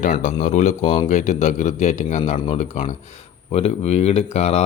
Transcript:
കേട്ടോ. നെറുവിൽ കോൺക്രീറ്റ് തകൃതിയായിട്ട് ഇങ്ങനെ നടന്നു കൊടുക്കുകയാണ്. ഒരു വീട്.